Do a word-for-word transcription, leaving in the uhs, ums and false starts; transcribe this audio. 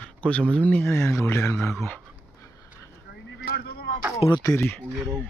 कोई समझ में नहीं आ रहा यार रोल यार मेरे को। और तेरी।